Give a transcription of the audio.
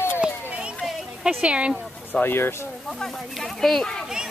Hi, Sharon. It's all yours. Hey.